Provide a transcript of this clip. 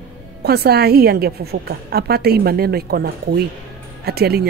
Kwa saa hii angefufuka apate hii maneno iko na kui ati.